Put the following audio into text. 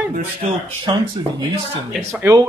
There's still chunks of yeast in there. It's fine.